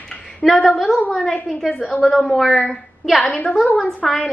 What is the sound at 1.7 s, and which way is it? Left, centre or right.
Speech, left.